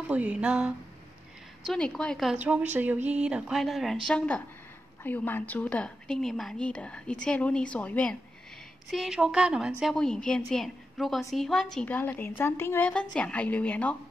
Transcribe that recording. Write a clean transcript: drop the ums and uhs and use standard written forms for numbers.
福语呢？祝你过一个充实有意义的快乐人生的，还有满足的、令你满意的，一切如你所愿。谢谢收看，我们下部影片见。如果喜欢，请不要忘了点赞、订阅、分享还有留言哦。